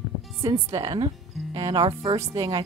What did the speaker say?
since then. And our first thing I